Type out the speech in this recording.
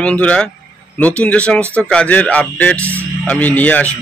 বন্ধুরা, নতুন যে সমস্ত কাজের আপডেটস আমি নিয়ে আসব।